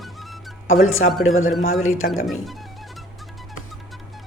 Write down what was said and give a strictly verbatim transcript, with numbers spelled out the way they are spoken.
அவள் சாப்பிடுவதற்கு மாதிரி தங்கமே.